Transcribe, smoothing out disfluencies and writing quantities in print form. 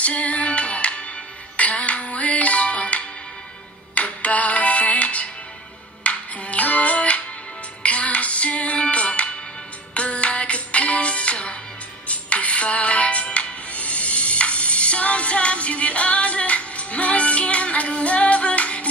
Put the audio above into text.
Simple, kinda wishful about things, and you're kinda simple, but like a pistol, you fire. Sometimes you get under my skin like a lover.